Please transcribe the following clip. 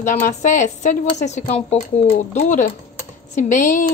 Da massa é essa. Se a de vocês ficar um pouco dura, assim, bem